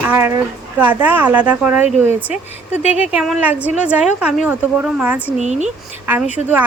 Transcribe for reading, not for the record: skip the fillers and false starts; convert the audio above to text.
আর গাদা আলাদা করাই রয়েছে। তো দেখে কেমন লাগছিল। যাই হোক, আমি অত বড় মাছ নিইনি, আমি শুধু।